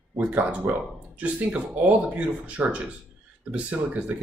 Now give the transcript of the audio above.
with God's will. Just think of all the beautiful churches, the basilicas, the